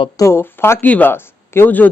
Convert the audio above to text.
অর্থ ফাঁকিবাজ। কেউ যদি।